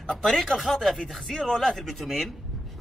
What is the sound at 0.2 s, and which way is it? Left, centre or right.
A man's voice, centre.